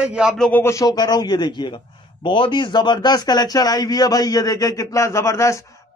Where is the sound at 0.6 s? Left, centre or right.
Left.